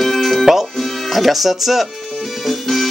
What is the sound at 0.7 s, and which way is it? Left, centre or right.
Speech, centre.